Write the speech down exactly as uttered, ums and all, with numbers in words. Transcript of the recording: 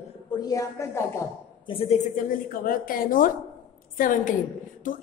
और ये है आपका डाटा, जैसे देख सकते हैं हमने लिखा हुआ है टेन और सेवनटीन। तो।